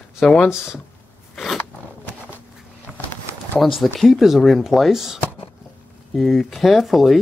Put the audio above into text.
So once the keepers are in place, you carefully